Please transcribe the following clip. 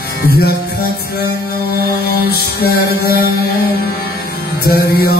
یک قطره ناش کردم دریا.